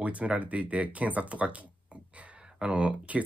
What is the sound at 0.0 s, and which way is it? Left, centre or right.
Speech, right.